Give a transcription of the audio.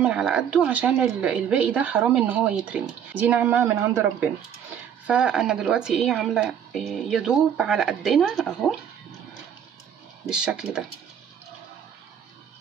على قده عشان الباقي ده حرام ان هو يترمي، دي نعمة من عند ربنا. فأنا دلوقتي إيه عامله يدوب على قدنا اهو بالشكل ده.